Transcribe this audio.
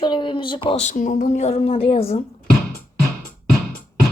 Şöyle bir müzik olsun mu? Bunu yorumlara yazın.